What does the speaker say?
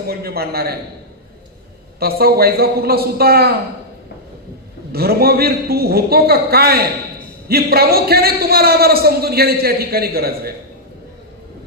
मी मांडणार आहे. तसं वैजापूरला सुद्धा धर्मवीर 2 होतो का काय, ही प्रामुख्याने तुम्हाला आम्हाला समजून घेण्याची या ठिकाणी गरज आहे.